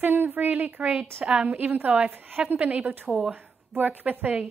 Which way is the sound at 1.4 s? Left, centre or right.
Right.